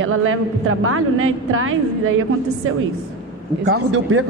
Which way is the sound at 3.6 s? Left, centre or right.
Right.